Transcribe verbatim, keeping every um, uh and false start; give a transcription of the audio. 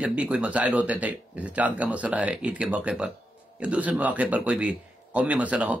जब भी कोई मसाइल होते थे, जैसे चांद का मसला है ईद के मौके पर या दूसरे मौके पर कोई भी कौमी मसला हो।